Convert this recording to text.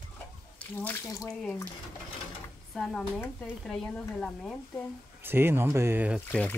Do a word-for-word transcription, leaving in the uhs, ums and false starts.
Mejor que jueguen sanamente, distrayéndose la mente. Sí, no, hombre, este, así.